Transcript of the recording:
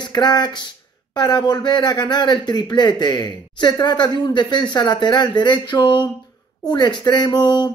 Cracks para volver a ganar el triplete. Se trata de un defensa lateral derecho, un extremo.